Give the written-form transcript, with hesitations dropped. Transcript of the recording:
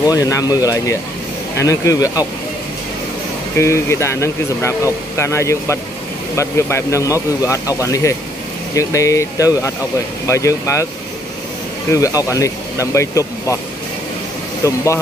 បងចំណាំមើលកន្លែងនេះអាហ្នឹងគឺវាអុកគឺគេដាក់អាហ្នឹងគឺសម្រាប់អុកកាលណាយើងបិទវាបែបហ្នឹងមកគឺវាអត់អុកអានេះទេយើងដេទៅវាអត់អុកទេបើយើងបើកគឺវាអុកអានេះដើម្បីទប់អំបោះ។